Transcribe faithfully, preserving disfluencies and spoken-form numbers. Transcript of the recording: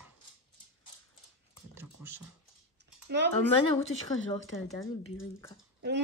Дракоша. А в мене уточка жовта, а в Діани біленька.